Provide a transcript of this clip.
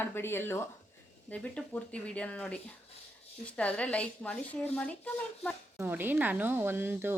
ಮಾಡಬೇಡಿ ಎಲ್ಲೂ, ದಯವಿಟ್ಟು ಪೂರ್ತಿ ವಿಡಿಯೋನ ನೋಡಿ. ಇಷ್ಟ ಆದರೆ ಲೈಕ್ ಮಾಡಿ, ಶೇರ್ ಮಾಡಿ, ಕಮೆಂಟ್ ಮಾಡಿ. ನೋಡಿ, ನಾನು ಒಂದು.